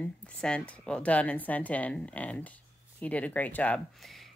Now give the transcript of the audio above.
Done and sent in, and he did a great job.